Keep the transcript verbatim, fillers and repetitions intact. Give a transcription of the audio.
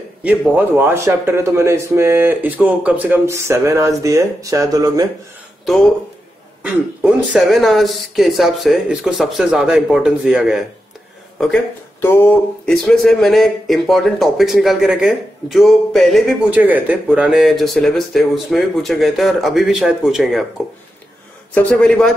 ये बहुत vast chapter है, तो मैंने इसमें इसको कम से कम सेवन आवर्स दिए शायद वो लोग ने, तो उन सेवन आवर्स के हिसाब से इसको सबसे ज्यादा इंपॉर्टेंस दिया गया है। ओके, तो इसमें से मैंने इंपॉर्टेंट टॉपिक्स निकाल के रखे जो पहले भी पूछे गए थे, पुराने जो सिलेबस थे उसमें भी पूछे गए थे और अभी भी शायद पूछेंगे आपको। सबसे पहली बात।